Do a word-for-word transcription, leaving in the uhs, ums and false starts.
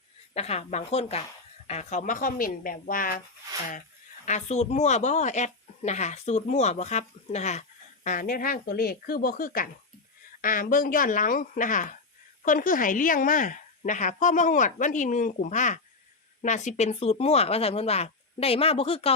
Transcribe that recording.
นะคะ บางคนก็อ่าเขามาคอมเมนต์แบบว่าอ่าอ่าสูตรมั่วบ่แอดนะคะ สูตรมั่วบ่ครับนะคะอ่าแนวทางตัวเลขคือบ่คือกัน อ่าเบิ่งย้อนหลังนะคะ เพิ่นคือไหเลี่ยงมานะคะพ่อมาหวดวันที่หนึ่งกุมภา น่าสิเป็นสูตรมั่วว่าซั่นเพิ่นว่าได้มาบ่คือเก่า